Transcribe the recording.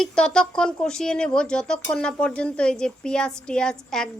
ঠিক ততক্ষণ কষিয়ে নেব যতক্ষণ না পর্যন্ত এই যে পেঁয়াজ টিয়াজ।